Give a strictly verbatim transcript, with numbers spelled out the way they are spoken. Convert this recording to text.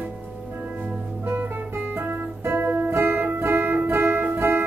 (no speech)